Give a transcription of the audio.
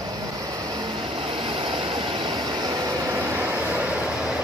(no speech)